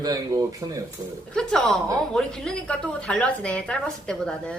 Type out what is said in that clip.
다니는 거 편해요, 좋아요. 그쵸? 머리 기르니까 또 달라지네. 짧았을 때보다는.